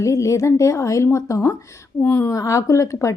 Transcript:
లేదంటే ఆయిల్ మొత్తం ఆకులకి.